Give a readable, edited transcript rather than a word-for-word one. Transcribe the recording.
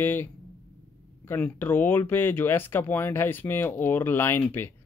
Control पे जो S का पॉइंट है इसमें और लाइन पे।